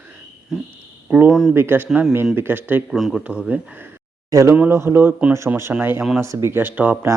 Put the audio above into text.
Clone বিকাশ না, main বিকাশটাই clone করতে হবে। এলোমেলো হলেও কোনো সমস্যা নাই, এমন আছে বিকাশটাও আপনি।